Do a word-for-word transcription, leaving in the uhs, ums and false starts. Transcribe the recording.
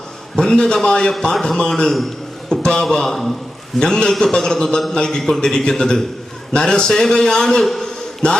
ഉന്നതമായ പാഠമാണ് ഉപ്പാവ ഞങ്ങൾക്ക് പകർന്നു നൽകിക്കൊണ്ടിരിക്കുന്നത്. നരസേവയാണ്.